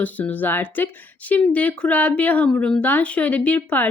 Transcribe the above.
Artık. Şimdi kurabiye hamurumdan şöyle bir parça